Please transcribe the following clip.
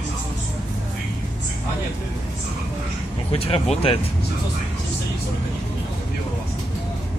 Ну, хоть работает.